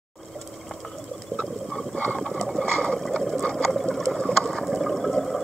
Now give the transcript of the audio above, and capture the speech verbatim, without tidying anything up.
(no speech)